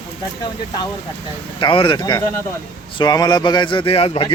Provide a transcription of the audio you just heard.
झटका म्हणजे टावर झटका आहे. टावर झटका. झणझणातवाले. सो आम्हाला बघायचं ते आज भाग्य.